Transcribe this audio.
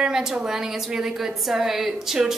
Experimental learning is really good, so children